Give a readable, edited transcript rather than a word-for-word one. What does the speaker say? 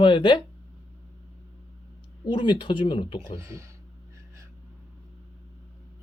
돼? 울음이 터지면 어떡하지?